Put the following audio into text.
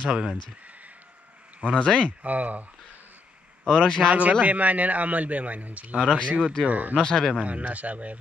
सबै मान्छे हुन चाहिँ। अब रक्सी खाएको बेला बेमानी अमल बेमानी हुन्छ। रक्सीको त्यो नसा बेमानी। नसा।